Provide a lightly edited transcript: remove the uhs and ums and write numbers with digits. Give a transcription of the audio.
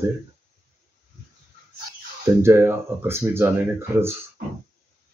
त्यांच्या या आकस्मिक जाण्याने खरंच.